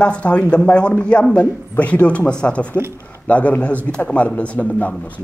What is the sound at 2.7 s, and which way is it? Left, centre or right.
Speech, right.